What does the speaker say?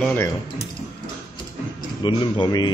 하네요. 놓는 범위.